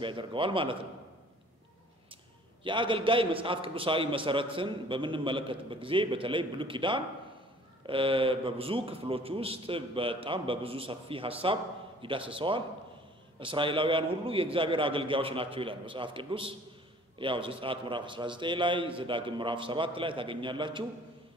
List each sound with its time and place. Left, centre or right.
0.0 s a man's voice: centre
2.6 s a man's voice: right